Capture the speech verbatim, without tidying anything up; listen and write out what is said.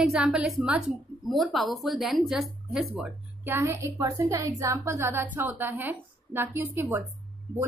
Example is much more powerful than just his word. क्या है, एक पर्सन का एग्जाम्पल ज्यादा अच्छा होता है ना कि उसके वर्ड्स।